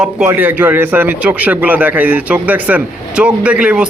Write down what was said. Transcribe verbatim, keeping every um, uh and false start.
Top quality একজোড়া racer. আমি চোখ শেপগুলো দেখাই দিচ্ছি। চোখ দেখছেন? চোখ দেখলেই বুঝতে।